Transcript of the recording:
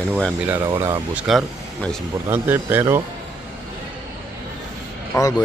No voy a mirar ahora a buscar, no es importante, pero algo.